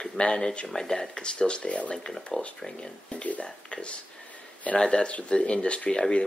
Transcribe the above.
Could manage, and my dad could still stay at Lincoln Upholstering and do that. That's the industry I really